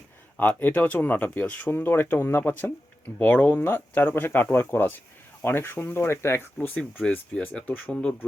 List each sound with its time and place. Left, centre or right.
0.3 s speech: centre